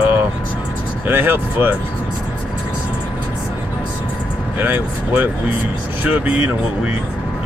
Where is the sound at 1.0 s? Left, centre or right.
Right.